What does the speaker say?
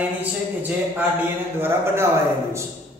છે કે જે આ ડીએનએ દ્વારા બનાવાયેલી છે.